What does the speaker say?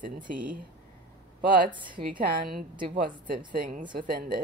But we can do positive things within this.